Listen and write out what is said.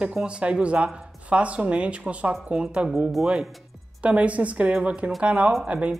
Consegue usar facilmente com sua conta Google aí. Também se inscreva aqui no canal, é bem